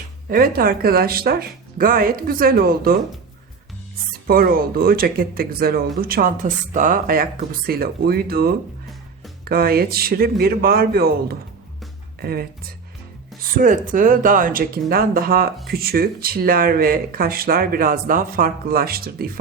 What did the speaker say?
Evet arkadaşlar, gayet güzel oldu. Spor oldu, ceket de güzel oldu. Çantası da ayakkabısıyla uydu. Gayet şirin bir Barbie oldu. Evet. Suratı daha öncekinden daha küçük, çiller ve kaşlar biraz daha farklılaştırdı.